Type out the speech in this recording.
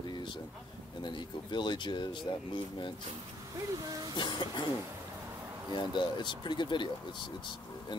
And then ecovillages, that movement, and it's a pretty good video. It's